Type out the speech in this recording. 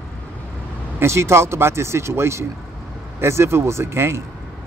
And she talked about this situation as if it was a game.